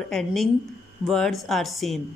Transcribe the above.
Ending words are same.